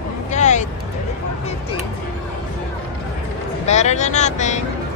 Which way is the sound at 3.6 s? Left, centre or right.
Left.